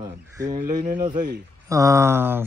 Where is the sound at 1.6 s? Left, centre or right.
Centre.